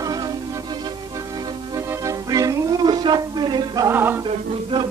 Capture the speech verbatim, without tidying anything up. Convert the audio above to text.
Prin ușa sprecată cu.